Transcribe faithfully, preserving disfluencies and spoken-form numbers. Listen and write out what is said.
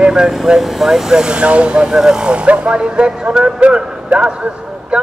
Dementsprechend weiß er genau, was er da tut. Nochmal die sechshundertfünf, das ist ein